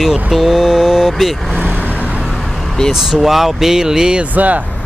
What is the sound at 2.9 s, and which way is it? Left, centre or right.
Speech, centre.